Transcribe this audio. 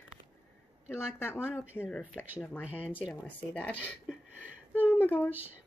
Do you like that one? Or a reflection of my hands. You don't want to see that. Oh my gosh.